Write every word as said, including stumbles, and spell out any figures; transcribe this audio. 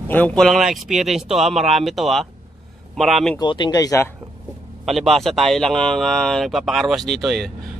Ngayon ko lang na-experience to ha, marami to ha. Maraming coating guys ha. Palibasa tayo lang ang uh, nagpapakarwas dito eh.